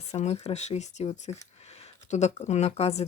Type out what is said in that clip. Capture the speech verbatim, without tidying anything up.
Самих рашистів, оцих, хто дак- накази.